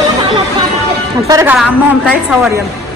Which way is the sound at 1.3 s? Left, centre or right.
Centre.